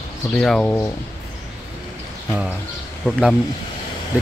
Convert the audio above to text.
พอดีเอา รถดำ